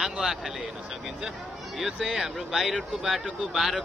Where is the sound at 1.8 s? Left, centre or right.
Centre.